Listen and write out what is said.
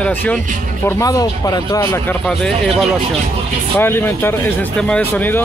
Generación formado para entrar a la carpa de evaluación. Para alimentar el sistema de sonido.